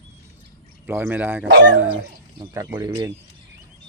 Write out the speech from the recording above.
ปล่อยไม่ได้ครับผมต้องกักบริเวณ